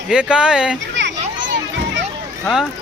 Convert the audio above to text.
हे काय आहे? हा.